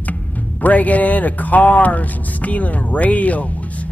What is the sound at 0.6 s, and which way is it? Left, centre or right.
Speech, left.